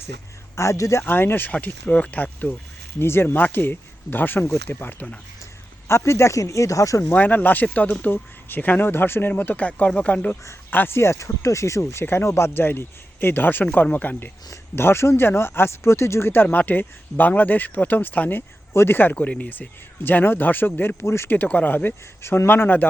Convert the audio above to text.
আজ যদি আইনের সঠিক প্রয়োগ থাকতো, নিজের মাকে ধর্ষণ করতে পারতো না। আপনি দেখেন এই ধর্ষণ, ময়নার লাশের তদন্ত, সেখানেও ধর্ষণের মতো কর্মকাণ্ড, আসিয়া ছোট্ট শিশু, সেখানেও বাদ যায়নি এই ধর্ষণ কর্মকাণ্ডে। ধর্ষণ যেন আজ প্রতিযোগিতার মাঠে বাংলাদেশ প্রথম স্থানে অধিকার করে নিয়েছে, যেন ধর্ষকদের পুরস্কৃত করা হবে, সম্মাননা দেওয়া।